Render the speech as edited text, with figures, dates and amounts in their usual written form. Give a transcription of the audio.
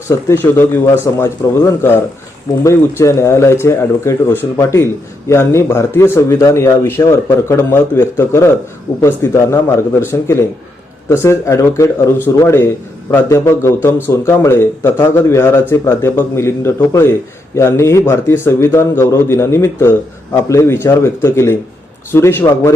सत्यशोधक युवा समाज प्रबोधनकार, मुंबई उच्च न्यायालयाचे ॲडव्होकेट रोशन पाटील यांनी भारतीय संविधान या विषयावर परखड मत व्यक्त करत उपस्थितांना मार्गदर्शन केले. तसेच ॲडव्होकेट अरुण सुरवाडे, प्राध्यापक गौतम सोनकांबळे, तथागत विहाराचे प्राध्यापक मिलिंद ठोकळे यांनीही भारतीय संविधान गौरव दिनानिमित्त आपले विचार व्यक्त केले. सुरेश वाघमारे.